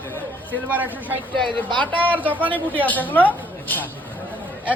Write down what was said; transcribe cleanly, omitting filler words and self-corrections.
Silver 160 টাকা KG. Butter জাপানি পুঁটি আছে এগুলো?